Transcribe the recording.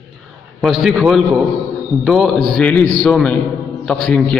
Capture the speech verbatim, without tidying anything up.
वस्ती खोल को दो ज़ैली हिस्सों में तकसीम किया।